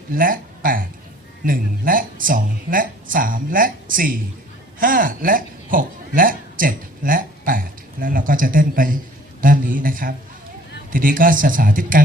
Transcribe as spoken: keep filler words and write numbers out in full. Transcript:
และ แปด หนึ่ง และ สอง และ สาม และ สี่ ห้า และ หก และ เจ็ด และ แปด แล้วเราก็จะเต้นไปด้านนี้นะครับ ทีนี้ก็จะสาธิตการ